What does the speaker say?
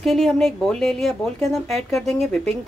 इसके लिए हमने एक बोल ले लिया। बोल के अंदर हम ऐड कर देंगे व्हिपिंग।